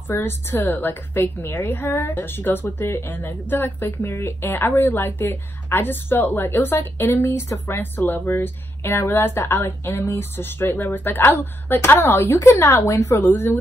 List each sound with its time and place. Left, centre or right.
0.1 s speech: left